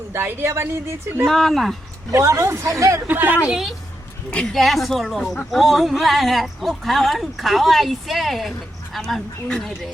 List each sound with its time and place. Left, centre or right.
0.1 s a woman's voice: right
1.2 s speech: centre
2.0 s speech: right
3.1 s a woman's voice: right
3.5 s speech: centre